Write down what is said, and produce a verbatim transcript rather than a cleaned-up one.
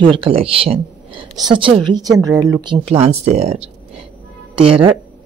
Your collection. Such a rich and rare looking plants there. There are.